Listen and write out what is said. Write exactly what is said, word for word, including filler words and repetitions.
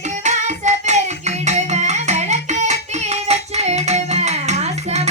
வாச பெருக்கிடுவேன், விளக்கேத்தி வச்சிடுவேன். ஆசை.